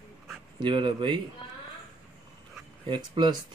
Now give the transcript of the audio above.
Divided by x plus.